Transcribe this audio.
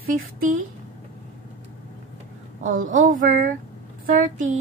50 all over 30.